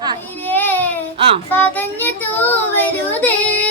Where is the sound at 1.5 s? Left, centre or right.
Centre.